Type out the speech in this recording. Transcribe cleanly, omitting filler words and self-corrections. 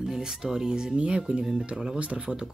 nelle stories mie, quindi vi metterò la vostra foto.